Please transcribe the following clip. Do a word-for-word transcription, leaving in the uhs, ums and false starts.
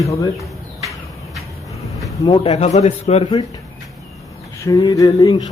হবে মোট এক হাজার স্কোয়ার ফিট, সিঁড়ি, রেলিং।